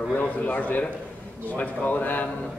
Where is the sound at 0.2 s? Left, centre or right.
Left.